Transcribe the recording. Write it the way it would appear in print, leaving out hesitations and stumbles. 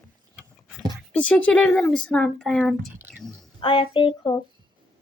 Bir çekilebilir misin abi, ayağını çek. Ayak değil, kol.